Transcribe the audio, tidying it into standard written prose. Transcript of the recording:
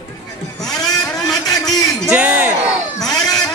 भारत माता की जय। भारत।